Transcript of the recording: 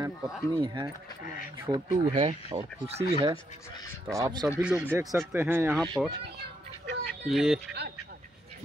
पत्नी है, छोटू है और खुशी है। तो आप सभी लोग देख सकते हैं यहाँ पर ये।